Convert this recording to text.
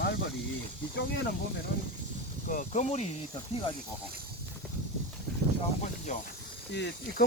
말벌이 뒤쪽에는 보면은 그 그물이 덮여가지고 한번 보시죠. 이.